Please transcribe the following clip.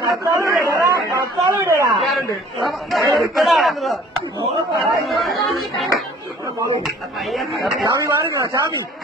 ചാവി.